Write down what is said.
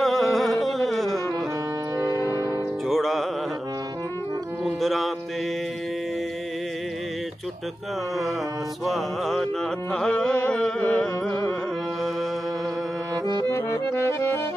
जोड़ा मुंदरा ते चुटका सुआह ना था।